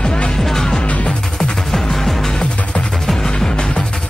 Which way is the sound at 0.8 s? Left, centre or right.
Left.